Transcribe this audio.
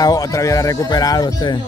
Otra hubiera recuperado usted.